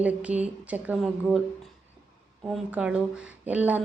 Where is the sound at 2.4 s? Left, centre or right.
Centre.